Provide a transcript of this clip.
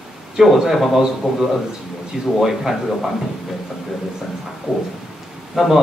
就我在环保署工作20几年，其实我也看这个环评的整个的审查过程。那么。